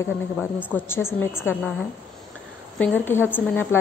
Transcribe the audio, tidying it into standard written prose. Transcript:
करने के बाद में इसको अच्छे से मिक्स करना है। फिंगर की हेल्प से मैंने अप्लाई।